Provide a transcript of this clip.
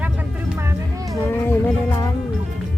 รำกันตรึมมาแน่ ไม่ได้รำ